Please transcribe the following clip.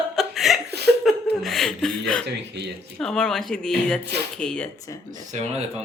মাসি দিয়েই যাচ্ছে, আমি খেয়ে যাচ্ছি। আমার মাসি দিয়েই যাচ্ছে, ও খেয়েই যাচ্ছে। সে মনে হয়।